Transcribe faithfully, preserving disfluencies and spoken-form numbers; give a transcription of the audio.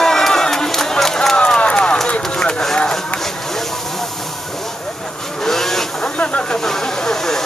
しました。えー、こんなになっちゃったの、一本で。